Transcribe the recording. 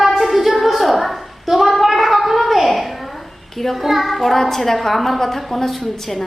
আছে, দুজন বসো। তোমার পড়াটা কখন হবে? কিরকম পড়াচ্ছে দেখো, আমার কথা কোনো শুনছে না।